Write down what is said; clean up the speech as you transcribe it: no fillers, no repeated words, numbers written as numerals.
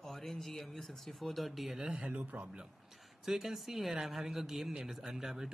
OrangeEmu64.dll hello problem. So you can see here I'm having a game named as Unravel